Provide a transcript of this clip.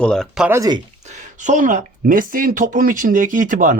Olarak para değil. Sonra mesleğin toplum içindeki itibarını.